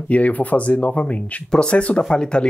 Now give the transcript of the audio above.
E aí eu vou fazer novamente. O processo da paleta.